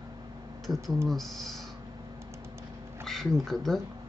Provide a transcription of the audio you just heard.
Вот это у нас шинка, да?